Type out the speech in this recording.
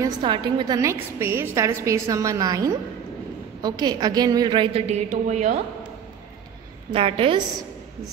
We are starting with the next page, that is page number 9. Okay, again we'll write the date over here, that is